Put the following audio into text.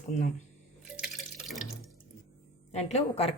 దాంట్లో ఒక అర